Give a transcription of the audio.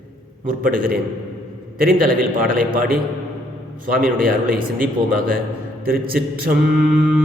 முற்படுகிறேன். தெரிந்த அளவில் பாடலை பாடி சுவாமியினுடைய அருளை சிந்திப்போமாக. திருச்சிற்றம்பலம்.